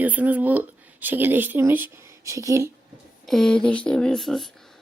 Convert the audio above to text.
Diyorsunuz, bu şekil değiştirmiş. Şekil değiştirebiliyorsunuz.